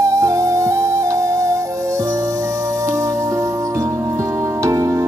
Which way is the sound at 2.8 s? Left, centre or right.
Right.